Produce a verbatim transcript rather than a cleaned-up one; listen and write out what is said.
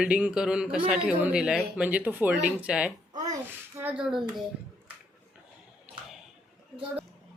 Folding करून कसा ठेवून दिलाय, म्हणजे तो फोल्डिंगचा आहे. ओय, ह्याला जोडून दे, जोडून.